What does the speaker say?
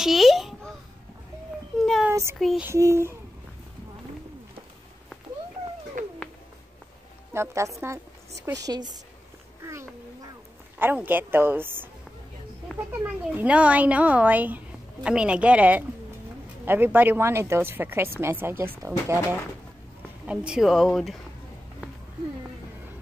She? No, squishy. Nope, that's not squishies. I know. I don't get those. We put them under. You know, I know. I mean, I get it. Everybody wanted those for Christmas. I just don't get it. I'm too old.